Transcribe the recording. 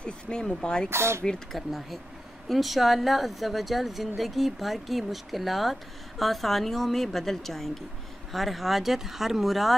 इसमें मुबारक का विर्द करना है। इंशाअल्लाह अज़्ज़ा वजल ज़िंदगी भर की मुश्किलात आसानियों में बदल जाएंगी। हर हाजत, हर मुराद।